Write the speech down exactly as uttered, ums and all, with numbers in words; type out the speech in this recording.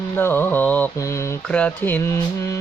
ดอกกระถิน